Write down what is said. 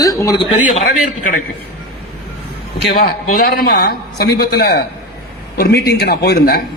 உங்களுக்கு பெரிய வரவேற்பு கிடைக்கும். ஓகேவா? இப்ப உதாரணமா சமீபத்துல ஒரு மீட்டிங்க்கு நான் போயிருந்தேன்.